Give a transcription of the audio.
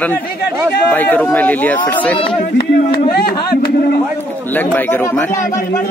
Run by के रूप में ले लिया फिर से, लेग बाई के रूप में।